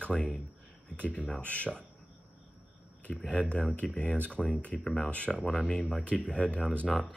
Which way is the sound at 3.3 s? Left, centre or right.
Left.